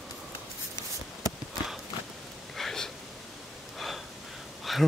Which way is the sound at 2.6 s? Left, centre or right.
Centre.